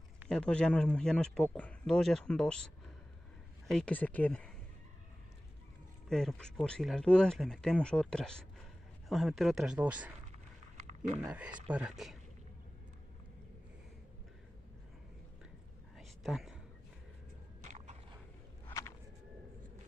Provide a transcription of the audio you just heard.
Ya dos ya no es poco. Dos ya son dos. Ahí que se queden. Pero pues por si las dudas le metemos otras. Vamos a meter otras dos. Y una vez para que. Ahí están.